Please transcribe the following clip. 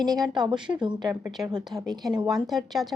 ভিনেগারটা অবশ্যই room temperature হতে হবে। এখানে 1/3 চা।